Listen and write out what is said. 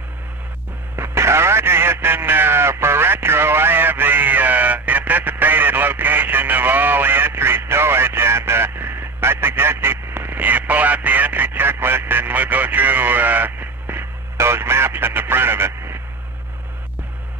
Roger, Houston. For retro, I have the anticipated location of all the entry stowage, and I suggest you pull out the entry checklist and we'll go through those maps in the front of it.